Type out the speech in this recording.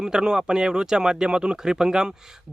मित्रांनो, आपण या व्हिडिओच्या माध्यमातून खरीप हंगाम.